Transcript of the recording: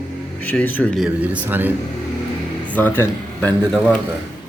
Şeyi söyleyebiliriz. Hani zaten bende de var da.